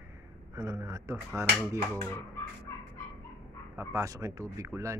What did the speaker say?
Ano na to, para hindi ho papasok yung tubig ulan.